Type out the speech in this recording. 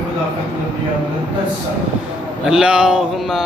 खुदा ख़त्म अंबिया। अल्लाहुम्मा।